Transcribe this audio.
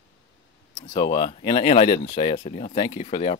So, and I didn't say, I said, you know, thank you for the opportunity.